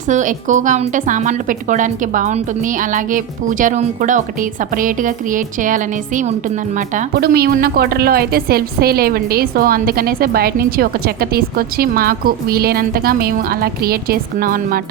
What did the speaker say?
ఎక్కువగా ఉంటే సామాన్లు పెట్టుకోవడానికి బాగుంటుంది. అలాగే పూజా రూమ్ కూడా ఒకటి సపరేట్గా క్రియేట్ చేయాలనేసి ఉంటుందన్నమాట. ఇప్పుడు మేమున్న క్వార్టర్లో అయితే సెల్ఫ్స్ లేవండి. సో అందుకనేసి బయట నుంచి ఒక చెక్క తీసుకొచ్చి మాకు వీలైనంతగా మేము అలా క్రియేట్ చేసుకున్నాం అనమాట.